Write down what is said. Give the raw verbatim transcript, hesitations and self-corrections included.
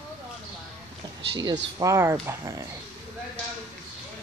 She is far behind.